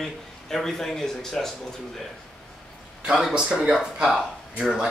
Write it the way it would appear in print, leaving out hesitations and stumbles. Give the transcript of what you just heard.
Everything is accessible through there. Connie, what's coming up for POW here in